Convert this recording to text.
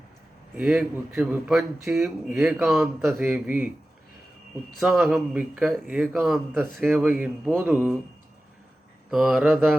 விபஞ்சீம் ஏகாந்த சேவி, உற்சாகம் மிக்க ஏகாந்த சேவையின் போது நாரத.